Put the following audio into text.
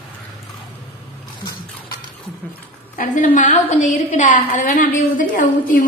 கடைசியில மாவு கொஞ்சம் இருக்குடா, அதை வேணா அப்படியே உதிரியா ஊத்தி.